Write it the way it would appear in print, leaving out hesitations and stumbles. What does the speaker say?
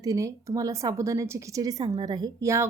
तिने तुम्हाला साबुदाण्याची खिचडी सांगणार आहे. या.